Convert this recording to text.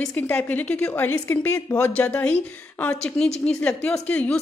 Skin type के लिए, क्योंकि ऑयली स्किन पे बहुत ज़्यादा ही चिकनी चिकनी सी लगती है और उसके यूज़।